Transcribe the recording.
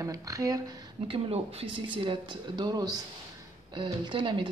بخير. نكملوا في سلسلة دروس التلاميذ.